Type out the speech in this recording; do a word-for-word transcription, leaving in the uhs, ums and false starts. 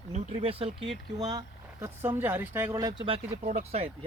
न्यूट्रीबेसल kit किंवा तत्सम जे हरिष्टा ॲग्रोलॅबचे बाकीचे प्रोडक्ट्स आहेत.